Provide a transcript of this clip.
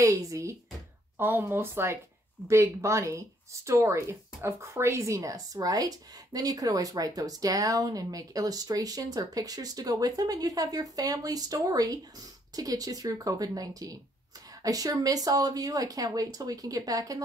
Crazy, almost like Big Bunny story of craziness, right? Then you could always write those down and make illustrations or pictures to go with them, and you'd have your family story to get you through COVID-19. I sure miss all of you. I can't wait till we can get back in the